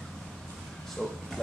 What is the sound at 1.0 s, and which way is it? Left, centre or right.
Speech, centre.